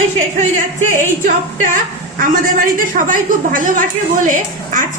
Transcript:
শেষ হয়ে যাচ্ছে। এই চপটা আমাদের বাড়িতে সবাই খুব ভালোবাসে বলে আজ।